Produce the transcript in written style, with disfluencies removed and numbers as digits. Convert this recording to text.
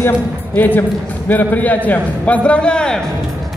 Всем этим мероприятием. Поздравляем!